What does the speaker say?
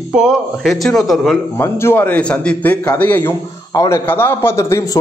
இப்போ ஹெச் வினோத் அவர்கள் மஞ்சு வாரியரை சந்தித்து கதையையும் அவருடைய கதாபாத்திரத்தையும்.